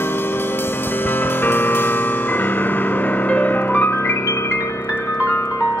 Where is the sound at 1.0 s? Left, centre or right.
Left.